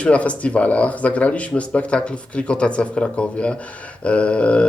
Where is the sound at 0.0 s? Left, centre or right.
Centre.